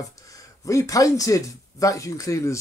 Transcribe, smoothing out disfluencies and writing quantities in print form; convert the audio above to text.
Repainted vacuum cleaners.